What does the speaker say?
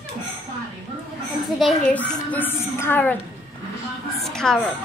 And today here's this carrot. This carrot.